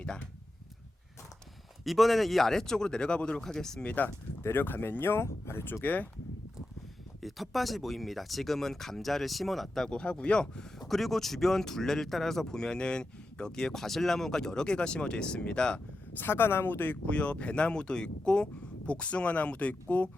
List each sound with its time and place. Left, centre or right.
1.8 s speech: centre
3.8 s speech: left
7.2 s speech: centre
16.1 s speech: left